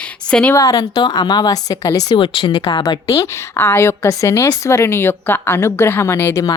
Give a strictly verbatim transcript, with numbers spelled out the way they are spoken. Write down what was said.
శనివారంతో అమావాస్య కలిసి వచ్చింది కాబట్టి ఆ యొక్క శనేశ్వరుని యొక్క అనుగ్రహం అనేది.